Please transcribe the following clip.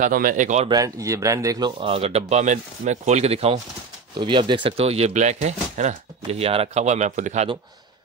दिखाता हूँ मैं एक और ब्रांड, ये ब्रांड देख लो। अगर डब्बा में मैं खोल के दिखाऊँ तो भी आप देख सकते हो, ये ब्लैक है, है ना, यही यहाँ रखा हुआ है, मैं आपको दिखा दूँ।